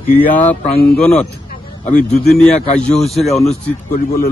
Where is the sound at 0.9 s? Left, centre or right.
Centre.